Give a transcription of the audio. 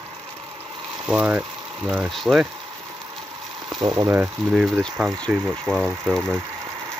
quite nicely. Don't want to manoeuvre this pan too much while I'm filming.